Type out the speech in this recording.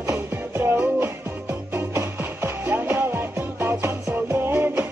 想要来一包长寿烟。